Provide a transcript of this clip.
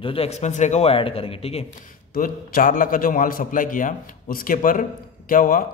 जो जो एक्सपेंस रहेगा वो ऐड करेंगे, ठीक है। तो 4 लाख का जो माल सप्लाई किया उसके पर क्या हुआ?